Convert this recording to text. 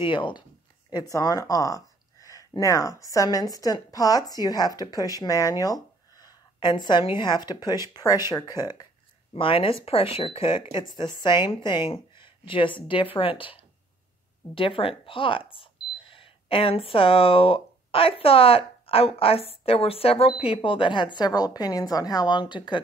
Sealed. It's on off. Now, some Instant Pots you have to push manual and some you have to push pressure cook. Mine is pressure cook. It's the same thing, just different pots. And so I thought there were several people that had several opinions on how long to cook.